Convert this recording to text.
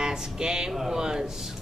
Last game was.